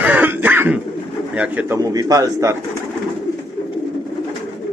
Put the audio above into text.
Jak się to mówi, falstart.